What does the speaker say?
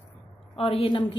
और ये नमकीन।